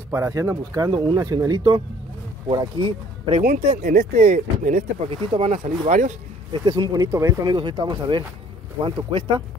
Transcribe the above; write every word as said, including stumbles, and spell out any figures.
Para si andan buscando un nacionalito por aquí, pregunten, en este, en este paquetito van a salir varios. Este es un bonito bento, amigos. Ahorita vamos a ver cuánto cuesta.